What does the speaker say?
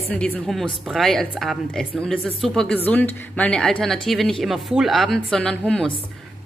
Diesen Hummusbrei als Abendessen. Und es ist super gesund, mal eine Alternative, nicht immer Full abends, sondern Hummus.